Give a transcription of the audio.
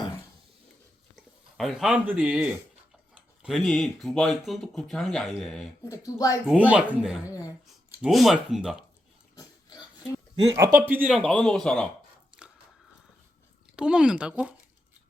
아니, 사람들이 괜히 두바이 쫀득 쿠키 하는 게 아니네. 근데 두바이 너무 두바이 맛있네. 아니네. 너무 맛있습니다. 응, 아빠 PD랑 나눠 먹을 사람. 또 먹는다고?